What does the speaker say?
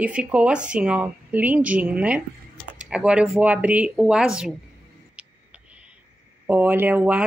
E ficou assim, ó, lindinho, né? Agora eu vou abrir o azul. Olha o